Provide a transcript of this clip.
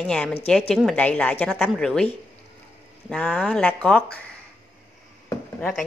Nhà mình chế trứng mình đậy lại cho nó 8:30. Đó, la cót. Đó cả.